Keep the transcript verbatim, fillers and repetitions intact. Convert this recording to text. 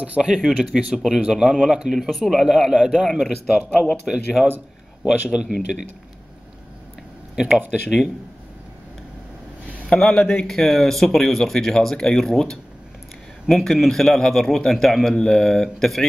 صحيح يوجد فيه super user الآن، ولكن للحصول على أعلى أداء اعمل restart أو أطفئ الجهاز وأشغله من جديد. إيقاف التشغيل. الآن لديك super user في جهازك، أي ال root. ممكن من خلال هذا ال root أن تعمل تفعيل.